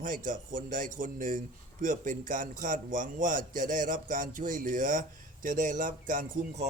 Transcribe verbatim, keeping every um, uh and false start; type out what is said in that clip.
ให้กับคนใดคนหนึ่ง เพื่อเป็นการคาดหวังว่าจะได้รับการช่วยเหลือ จะได้รับการคุ้มครอง